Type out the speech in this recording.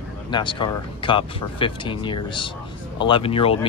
NASCAR Cup for 15 years. 11-year-old me.